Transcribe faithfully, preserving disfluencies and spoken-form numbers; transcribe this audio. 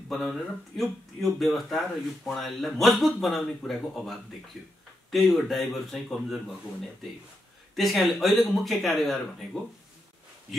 बनाउने र यो यो व्यवस्था र यो प्रणालीलाई मजबुत बनाउने कुराको अभाव देखियो। त्यही हो, ड्राइभर चाहिँ कमजोर भएको भने त्यही हो। त्यस कारणले अहिलेको मुख्य कार्यभार भनेको।